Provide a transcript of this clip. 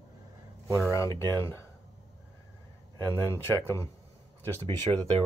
Went around again and then checked them just to be sure that they